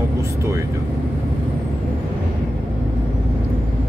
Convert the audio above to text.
Густой идет.